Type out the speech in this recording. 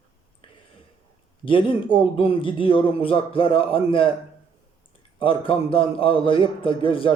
Gelin oldum gidiyorum uzaklara anne. Arkamdan ağlayıp da gözyaşı.